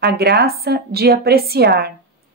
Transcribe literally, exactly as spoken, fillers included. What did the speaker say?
A graça de apreciar.